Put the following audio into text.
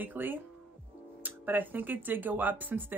Weekly, but I think it did go up since the